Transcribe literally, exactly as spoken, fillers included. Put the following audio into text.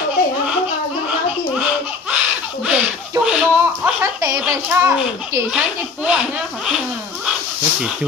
Chú nó ở sát tệ về sao kể sáng thì bùa nha. Nó chỉ chú.